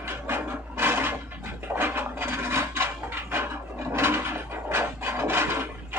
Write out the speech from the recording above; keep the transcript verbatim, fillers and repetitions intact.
(no speech)